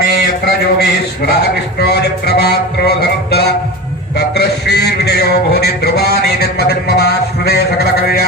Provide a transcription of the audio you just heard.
యత్ర యోగీశ్వరః కృష్ణో యత్ర పాత్రో ధనుర్ధర తత్ర శ్రీర్విజయో భూతి ధ్రువాణి నిర్మతిర్మమాశ్రుతే సకల.